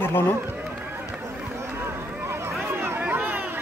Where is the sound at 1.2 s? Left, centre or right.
Right.